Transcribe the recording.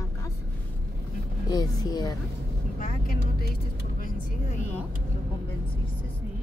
La casa. Es cierto. Va que no te diste por vencida y lo convenciste. Sí.